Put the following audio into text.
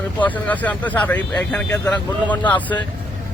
আমি প্রশাসনের কাছে আনতেছি। আর এখানকার যারা গণ্যমান্য আছে,